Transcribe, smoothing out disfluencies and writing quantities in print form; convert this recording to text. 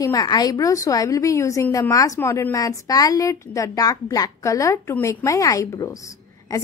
My eyebrows, so I will be using the Mars Modern Mattes palette, the dark black color, to make my eyebrows. As